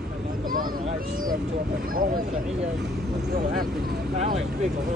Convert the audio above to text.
I learned a lot. I spoke to him in Polish, and he was real happy. I only speak a little.